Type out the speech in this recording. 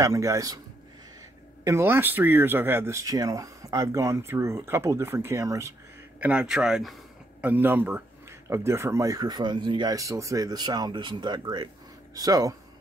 Happening, guys? In the last 3 years I've had this channel, I've gone through a couple of different cameras and I've tried a number of different microphones, and you guys still say the sound isn't that great. So